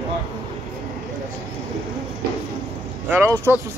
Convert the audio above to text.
Now those trucks for